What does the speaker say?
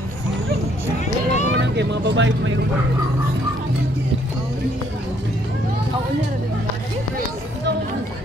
Mga babae may.